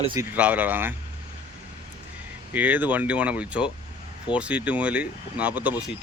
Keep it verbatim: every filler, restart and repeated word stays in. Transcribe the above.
Seat ട്രാവലറാണ്. ഏത് വണ്ടി വേണം വിളിച്ചോ. ഫോർ സീറ്റ് മുതൽ നാൽപ്പത്തൊമ്പത് സീറ്റ്.